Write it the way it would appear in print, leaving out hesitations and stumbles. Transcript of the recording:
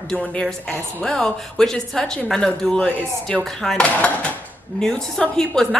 Doing theirs as well, which is touching. I know doula is still kind of new to some people. It's not.